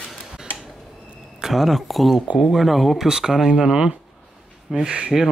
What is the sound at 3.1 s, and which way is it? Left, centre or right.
Speech, centre.